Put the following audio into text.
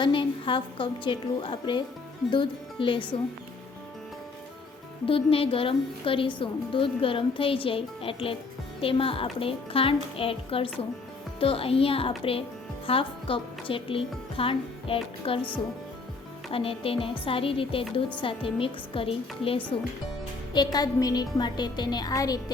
1.5 cup જેટલું આપણે દૂધ લેશું. દૂધને ગરમ કરીશું. દૂધ ગરમ થઈ જાય એટલે તેમાં આપણે ખાંડ એડ કરશું. તો અહીંયા આપણે હાફ કપ જેટલી ખાંડ એડ કરશું અને તેને સારી રીતે દૂધ સાથે મિક્સ કરી લેશું. એકાદ મિનિટ માટે તેને આ રીતે.